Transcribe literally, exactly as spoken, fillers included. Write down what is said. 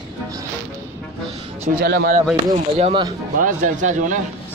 શું ચાલે મારા ભાઈ, કેવું મજામાં? બસ જલસા જો ને.